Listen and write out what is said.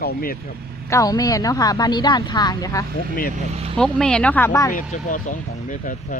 9 เมตรครับ 9 เมตรเนาะค่ะบ้านนี้ด้านข้างเดี๋ยวค่ะ 6 เมตรครับ 6 เมตรเนาะค่ะ บ้าน 6 เมตรเฉพาะสองห้องเลยถ้า